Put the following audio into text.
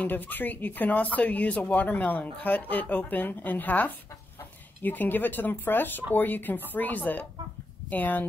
Of treat. You can also use a watermelon. Cut it open in half. You can give it to them fresh, or you can freeze it and